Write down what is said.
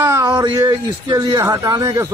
और ये इसके लिए हटाने के।